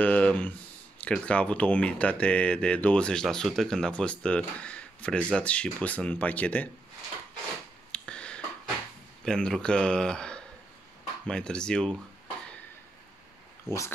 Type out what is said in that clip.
Cred că a avut o umiditate de 20% când a fost frezat și pus în pachete. Pentru că mai târziu uscă.